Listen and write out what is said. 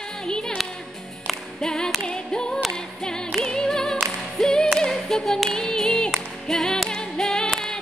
いな。だけど朝日はすぐそこに必ず。